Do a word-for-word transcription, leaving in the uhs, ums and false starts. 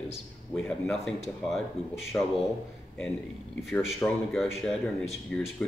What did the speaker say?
We have nothing to hide. We will show all. And if you're a strong negotiator and you're as good